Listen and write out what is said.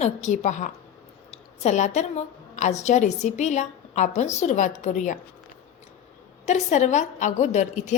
नक्की पहा. चला तर मग आजच्या रेसिपीला आपण सुरुवात करूया. तर सर्वात अगोदर इथे